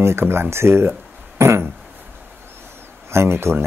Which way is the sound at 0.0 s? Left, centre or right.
Right.